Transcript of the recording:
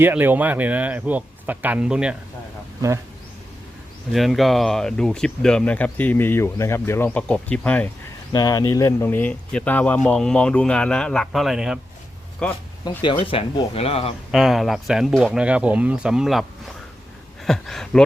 เยอะเร็วมากเลยนะไอ้พวกตะกันพวกเนี้ย ใช่ครับ นะเพราะฉะนั้นก็ดูคลิปเดิมนะครับที่มีอยู่นะครับ เดี๋ยวลองประกบคลิปให้นะอันนี้เล่นตรงนี้เฮียต้าว่ามองดูงานแล้วหลักเท่าไหร่นะครับ ก็ต้องเตรียมไว้แสนบวกอยู่แล้วครับ หลักแสนบวกนะครับผมสำหรับ รถ